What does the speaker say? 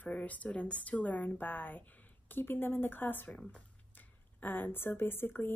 For students to learn by keeping them in the classroom. And so basically,